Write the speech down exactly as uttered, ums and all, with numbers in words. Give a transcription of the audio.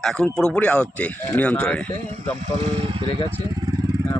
এখন পুরোপুরি আয়ত্তে, নিয়ন্ত্রণে। আয়ত্তে, দমকল ফিরে গেছে। হ্যাঁ।